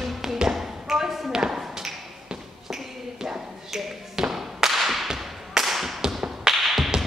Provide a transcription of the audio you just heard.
Пять, 8 раз. 4, 5, 6.